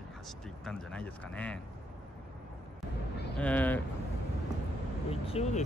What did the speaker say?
走っていったんじゃないですかね。一応で